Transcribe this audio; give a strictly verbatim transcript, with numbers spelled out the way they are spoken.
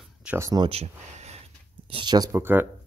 Час ночи. Сейчас пока.